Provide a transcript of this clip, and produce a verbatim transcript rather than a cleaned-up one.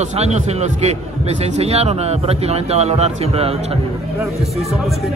Los años en los que les enseñaron eh, prácticamente a valorar siempre la lucha libre. Claro que sí, somos gente.